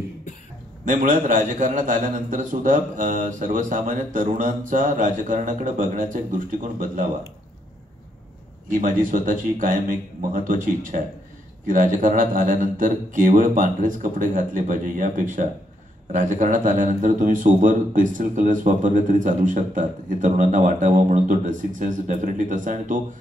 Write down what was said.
नाही, मुळात राजकारणात आल्यानंतर सुद्धा सर्वसामान्य तरुणांचा राजकारणाकडे बघण्याचा एक दृष्टिकोन बदलावा, ही माझी स्वतःची कायम एक महत्वाची इच्छा आहे की राजकारणात आल्यानंतर केवळ पांढरेच कपडे घातले पाहिजे यापेक्षा राजकारणात आल्यानंतर तुम्ही sober pastel colours वापरले तरी चालू शकतात, हे तरुणांना वाटावं म्हणून तो dressing sense definitely तसा आणि तो.